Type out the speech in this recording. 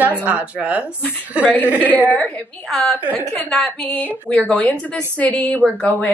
Address. Right here. Hit me up and kidnap me. We are going into the city. We're going.